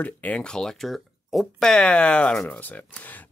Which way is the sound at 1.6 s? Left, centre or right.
Centre.